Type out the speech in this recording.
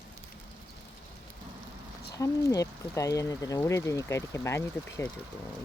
참 예쁘다. 얘네들은 오래되니까 이렇게 많이도 피워주고.